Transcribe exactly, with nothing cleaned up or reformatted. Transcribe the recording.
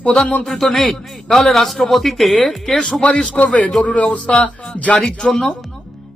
প্রধানমন্ত্রী তো নেই, তাহলে রাষ্ট্রপতিকে কে সুপারিশ করবে জরুরি অবস্থা জারির জন্য?